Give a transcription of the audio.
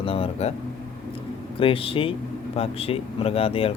ന്നവർക്ക് കൃഷി, പക്ഷി, മൃഗാദികൾ.